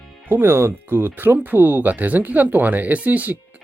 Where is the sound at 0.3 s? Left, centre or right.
Right.